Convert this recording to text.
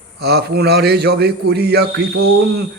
আপনারে যবে করিয়া কৃপণ।